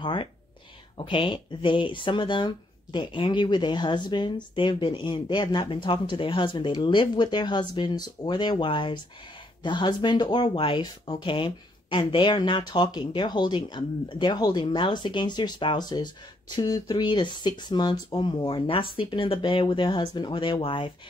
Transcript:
Heart. Okay, some of them, they're angry with their husbands. They have not been talking to their husband. They live with their husbands or their wives, the husband or wife, okay, and they are not talking. They're holding malice against their spouses 2, 3 to 6 months or more, not sleeping in the bed with their husband or their wife.